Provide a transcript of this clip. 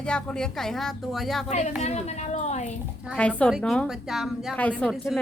ย่าก็เลี้ยงไก่ห้าตัวย่าก็ได้กิน ไข่แบบนั้นแล้วมันอร่อย ใช่ ไข่สดเนอะ มันก็ได้กินประจำย่า ไข่สดใช่ไหม